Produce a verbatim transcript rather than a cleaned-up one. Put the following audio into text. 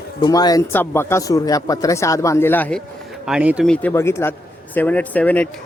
धुमाळ यांचा बकासूर या पत्र्याच्या आत बांधलेला आहे आणि तुम्ही इथे बघितलात सेवन एट सेवन एट.